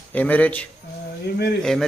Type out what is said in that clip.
Emirates. Emirates.